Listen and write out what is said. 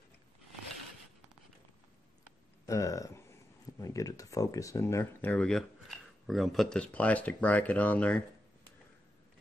Let me get it to focus in there. There we go. We're going to put this plastic bracket on there.